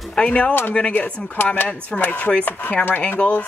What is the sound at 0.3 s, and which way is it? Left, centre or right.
Speech, left.